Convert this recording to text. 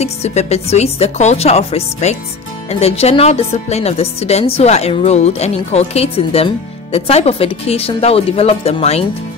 Seeks to perpetuate the culture of respect and the general discipline of the students who are enrolled and inculcate in them the type of education that will develop the mind,